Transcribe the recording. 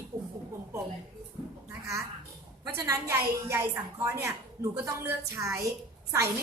ปุ่มปุ่มปุ่มปุ่ม นะคะ เพราะฉะนั้นใยสังเคราะห์เนี่ยหนูก็ต้องเลือกใช้ใส่ไม่